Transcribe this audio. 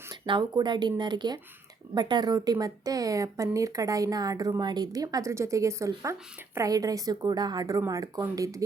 ನಾವು ಕೂಡ ಡಿನ್ನರ್ಗೆ ಬಟರ್ ರೋಟಿ ಮತ್ತು ಪನ್ನೀರ್ ಕಡಾಯಿನ ಆರ್ಡ್ರು ಮಾಡಿದ್ವಿ. ಅದ್ರ ಜೊತೆಗೆ ಸ್ವಲ್ಪ ಫ್ರೈಡ್ ರೈಸು ಕೂಡ ಆರ್ಡ್ರು ಮಾಡ್ಕೊಂಡಿದ್ವಿ.